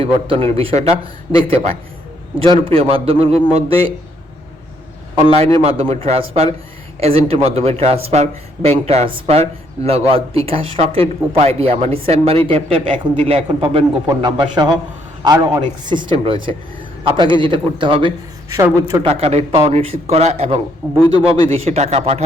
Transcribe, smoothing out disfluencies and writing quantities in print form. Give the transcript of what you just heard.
পরিবর্তনের বিষয়টা দেখতে পায়। জনপ্রিয় মাধ্যমের মধ্যে অনলাইনের মাধ্যমে ট্রান্সফার, এজেন্টের মাধ্যমে transfer, bank transfer, Nagad, bKash, Rocket, Upay, Ria money, send money, tap tap, এখন দিলে এখন পাবেন, গোপন নাম্বার সহ আরও অনেক সিস্টেম রয়েছে। আপনাকে যেটা করতে হবে, সর্বোচ্চ টাকা রেট পাওয়া নিশ্চিত করা এবং বৈধভাবে দেশে টাকা পাঠানো।